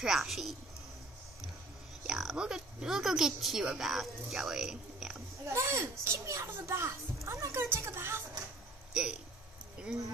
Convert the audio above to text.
Trashy. Yeah, we'll go get you a bath, Joey. Yeah. No, keep me out of the bath. I'm not gonna take a bath. Yeah.